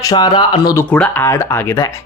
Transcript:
ಚಾರ ಅನ್ನೋದು ಕೂಡ ಆಡ್ ಆಗಿದೆ.